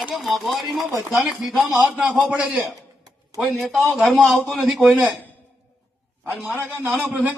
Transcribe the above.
આજે મોંઘવારીમાં બધાને ખિસ્સામાં હાથ નાખવો પડે છે. કોઈ નેતાઓ ઘરમાં આવતો નથી કોઈને. આજ મારા ઘર નાનો પ્રસંગ.